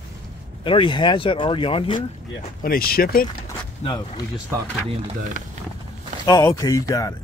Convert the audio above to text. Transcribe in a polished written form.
It already has that already on here? Yeah. When they ship it? No, we just stocked it in today. Oh, okay, you got it.